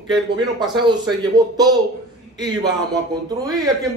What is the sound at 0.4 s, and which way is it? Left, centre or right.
A woman's voice, centre.